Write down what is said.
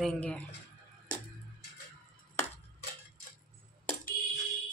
देंगे।